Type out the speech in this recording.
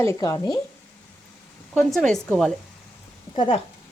కానీ కొంచెం వేసుకోవాలి కదా.